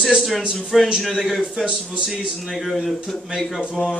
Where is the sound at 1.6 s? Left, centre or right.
Right.